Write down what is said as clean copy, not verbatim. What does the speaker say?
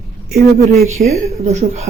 এইভাবে রেখে দর্শক।